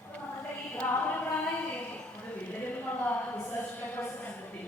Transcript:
അപ്പൊ നമ്മുടെ ഈ ഭ്രാമരി പ്രാണായാമം ചെയ്യുമ്പോൾ നമ്മൾ വിടരും എന്നുള്ളതാണ് റിസർച്ച് പേപ്പേഴ്സ് കണ്ടെത്തിയിരിക്കുന്നത്.